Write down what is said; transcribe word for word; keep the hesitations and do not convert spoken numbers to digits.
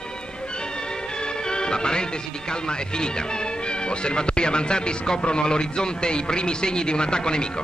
La parentesi di calma è finita. Osservatori avanzati scoprono all'orizzonte i primi segni di un attacco nemico.